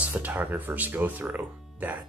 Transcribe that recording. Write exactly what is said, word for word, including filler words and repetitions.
Photographers go through that.